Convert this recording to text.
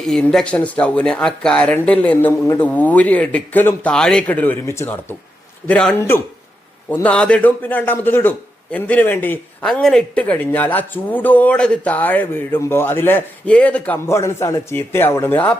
Induction സ്റ്റൗവിനെ ആ കരണ്ടിൽ നിന്നും ഇങ്ങോട്ട് ഊരിയെടുക്കലും താഴേക്കിടലും ഒരുമിച്ച് നടത്തും. ഇത് രണ്ടും ഒന്ന് ആദ്യം ഇടും, പിന്നെ രണ്ടാമത്തത് ഇടും. എന്തിനു വേണ്ടി? അങ്ങനെ ഇട്ട് കഴിഞ്ഞാൽ ആ ചൂടോടെ ഇത് താഴെ വീഴുമ്പോൾ അതിലെ ഏത് കമ്പോണൻസ് ആണ് ചീത്തയാവണത്, ആ